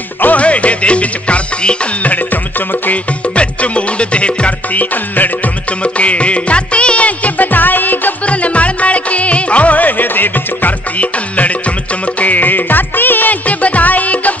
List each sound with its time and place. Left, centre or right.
0.2 s music: left
3.3 s music: left
8.3 s music: left